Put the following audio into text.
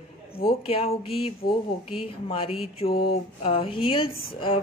वो क्या होगी? वो होगी हमारी जो हील्स।